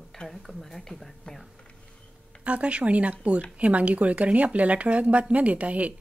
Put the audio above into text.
ठळक मराठी बातम्या. आकाशवाणी नागपूर, हेमांगी कुलकर्णी आपल्याला ठळक बातम्या देत आहे.